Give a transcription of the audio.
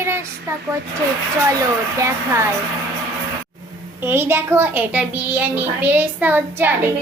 রাস্তা করছে, চলো দেখাই। এই দেখো, এটা বিরিয়ানি বেরেস্তা হচ্ছে, আর।